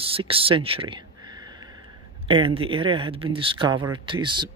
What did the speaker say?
6th century, and the area had been discovered is